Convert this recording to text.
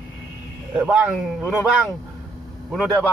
Bang, bunuh bang. Bunuh dia bang.